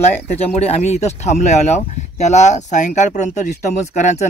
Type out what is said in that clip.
आहे, त्याच्यामुळे आम्ही इथंच थांबलो आलो. त्याला सायंकाळपर्यंत डिस्टर्बन्स करायचं.